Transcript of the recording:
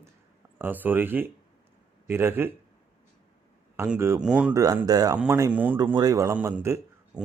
சொருகி பிறகு அங்கு அந்த அம்மனை 3 முறை வலம் வந்து.